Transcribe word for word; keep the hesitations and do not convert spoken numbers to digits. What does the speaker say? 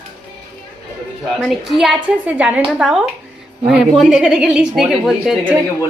কত কিছু আছে। মানে কি আছে সে জানে না, তাও মানে ফোন দেখে দেখে লিস্ট দেখে বলতে হচ্ছে। দেখে দেখে।